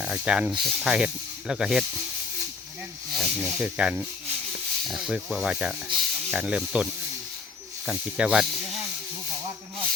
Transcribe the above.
อาจารย์พาเฮ็ดแล้วก็เฮ็ด ครับนี่คือการ ฝึกว่าจะ การเริ่มต้น ทำกิจวัตร